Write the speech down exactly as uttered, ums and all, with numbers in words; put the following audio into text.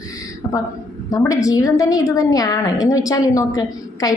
അപ്പം നമ്മുടെ ജീവിതം തന്നെ ഇത് തന്നെയാണ്. എന്ന് വെച്ചാൽ നോക്ക്, കൈ.